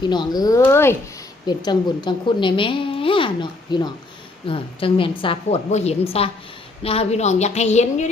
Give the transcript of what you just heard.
พี่น้องเอ้ย เป็นจั่งบุญจั่งคุณแน่แม่เนาะพี่น้อง จั่งแม่นซาโพดบ่เห็นซะนะคะพี่น้อง อยากให้เห็นอยู่